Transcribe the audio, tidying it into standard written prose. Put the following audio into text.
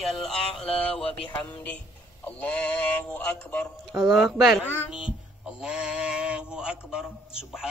A'la wa bihamdih. Allahu Akbar. Allahu Akbar. Allahu Akbar.